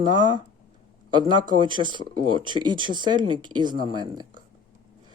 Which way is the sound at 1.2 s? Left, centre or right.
Centre.